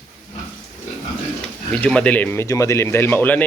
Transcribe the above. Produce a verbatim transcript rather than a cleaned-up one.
Medyo madilim, medyo madilim dahil maulan eh.